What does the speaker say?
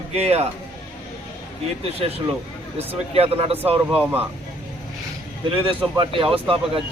స్వర్గీయ కీర్తిశేషులు విశ్వవిఖ్యాత నట సార్వభౌమ తెలుగుదేశం పార్టీ వ్యవస్థాపక.